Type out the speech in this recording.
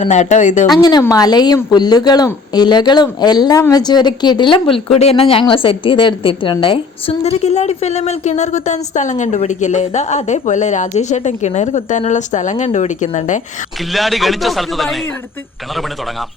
കേട്ടോ ഇത്. അങ്ങനെ മലയും പുല്ലുകളും ഇലകളും എല്ലാം വെച്ച് ഒരു കിടിലം പുൽക്കൂടി തന്നെ ഞങ്ങൾ സെറ്റ് ചെയ്തെടുത്തിട്ടുണ്ടേ. സുന്ദര കില്ലാടി ഫിലിമിൽ കിണർ കുത്താൻ സ്ഥലം കണ്ടുപിടിക്കില്ലേ, ഇതാ അതേപോലെ രാജേഷ് ഏട്ടൻ കിണർ കുത്താനുള്ള സ്ഥലം കണ്ടുപിടിക്കുന്നുണ്ട്. കില്ലാടി ഗണിച്ച സ്ഥലത്ത് തന്നെ കിണർ പണി തുടങ്ങാം.